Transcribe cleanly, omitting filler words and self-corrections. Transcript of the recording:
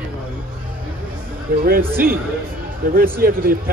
The Red Sea. The Red Sea after they